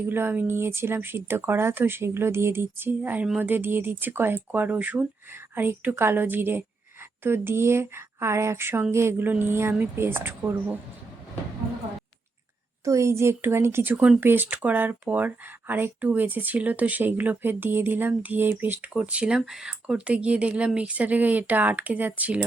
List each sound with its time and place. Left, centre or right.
0.1 s speech: right
12.8 s speech: right; by 19.4 s centre
19.4 s speech: centre; by 22.4 s right